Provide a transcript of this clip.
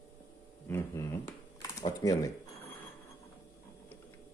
Угу. Отменный.